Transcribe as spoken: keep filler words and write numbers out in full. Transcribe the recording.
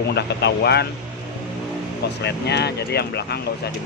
Udah ketahuan kosletnya, jadi yang belakang nggak usah dibuka.